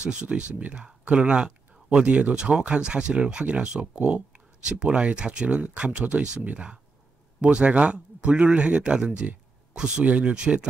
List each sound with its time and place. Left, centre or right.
0.0 s speech: right